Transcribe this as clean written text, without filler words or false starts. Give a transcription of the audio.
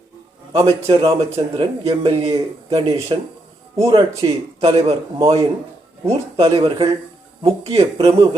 அமைச்சர் ராமச்சந்திரன், எம்எல்ஏ கணேசன், ஊராட்சி தலைவர் மாயன், ஊர் தலைவர்கள், முக்கிய பிரமுகர்கள்.